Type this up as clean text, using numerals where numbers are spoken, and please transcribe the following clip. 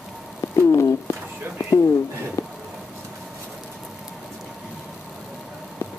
B. Q.